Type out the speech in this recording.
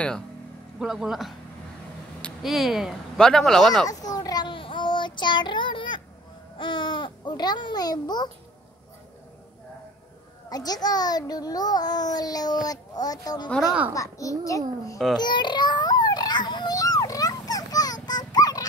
Ya. Gula-gula. Iya, iya, iya. Baa ndak malawan, nak? Surang, caro nak, urang mebo. Aja ka dulu lewat tompek Pak Ijek. Kiro urang ni urang kakak, kakak.